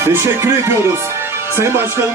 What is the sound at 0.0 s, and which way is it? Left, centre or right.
Speech, right.